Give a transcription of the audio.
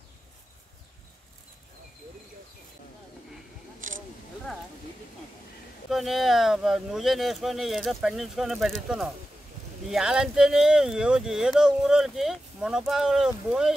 నువ్వే వేసుకొని ఏదో పండించుకొని బతుకుతున్నాం. ఇవాళంటేనే ఏదో ఊరోళ్ళకి మునపాలు భూమి.